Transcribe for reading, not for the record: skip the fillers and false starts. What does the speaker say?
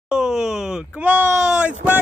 Come on.